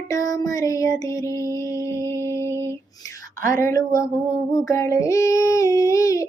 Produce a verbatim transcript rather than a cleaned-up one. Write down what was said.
ಮರೆಯದಿರಿ. ಅರಳುವ ಹೂವುಗಳೇ.